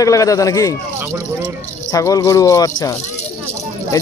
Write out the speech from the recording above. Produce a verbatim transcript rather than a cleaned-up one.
লাগা দাদা নাকি? ছাগল গরুর। ছাগল গরু, ও আচ্ছা।